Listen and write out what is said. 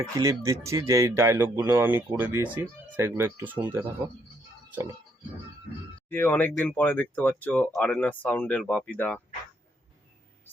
Clip দিচ্ছি, যেই ডায়লগগুলো আমি করে দিয়েছি সেগুলো একটু শুনতে থাকো। চলো, যে অনেকদিন পরে দেখতে পাচ্ছ আরেনা সাউন্ডের বাপিদা।